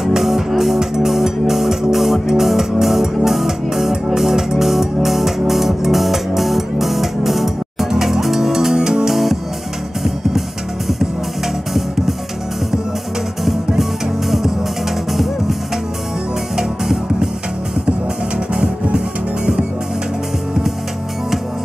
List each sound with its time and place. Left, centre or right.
0.0 s music: centre
13.5 s music: centre
16.5 s music: centre
18.5 s music: right